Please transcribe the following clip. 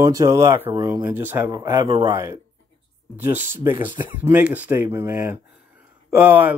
Into a locker room and just have a riot. Just make a statement, man. Oh, I